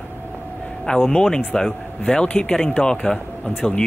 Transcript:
Our mornings, though, they'll keep getting darker until New